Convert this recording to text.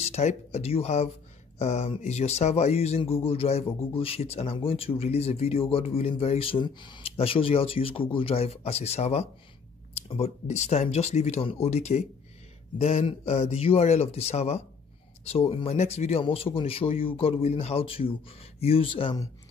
Type, do you have, is your server, are you using Google Drive or Google Sheets? And I'm going to release a video, God willing, very soon that shows you how to use Google Drive as a server. But this time, just leave it on ODK. Then the URL of the server. So in my next video, I'm also going to show you, God willing, how to use